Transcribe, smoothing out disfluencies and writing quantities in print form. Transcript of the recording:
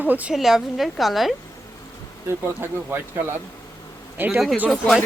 হচ্ছে lavender colour. এরপর থাকবে হোয়াইট কালার। এটা হচ্ছে।